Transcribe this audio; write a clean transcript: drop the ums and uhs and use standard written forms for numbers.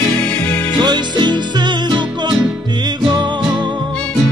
Soy sincero contigo.